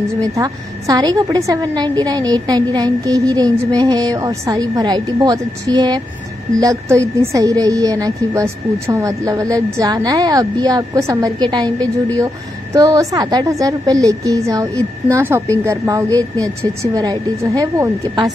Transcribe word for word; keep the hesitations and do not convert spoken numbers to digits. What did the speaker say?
में था। सारे कपड़े seven ninety nine, eight ninety nine के ही रेंज में है और सारी वैरायटी बहुत अच्छी है। लग तो इतनी सही रही है ना कि बस पूछो, मतलब मतलब जाना है अभी आपको समर के टाइम पे जूडियो तो सात आठ हज़ार रुपये लेके ही जाओ, इतना शॉपिंग कर पाओगे। इतनी अच्छी अच्छी वैरायटी जो है वो उनके पास।